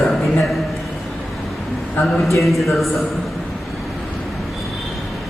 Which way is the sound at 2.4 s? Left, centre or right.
Centre.